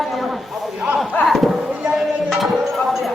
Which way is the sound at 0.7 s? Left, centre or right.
Right.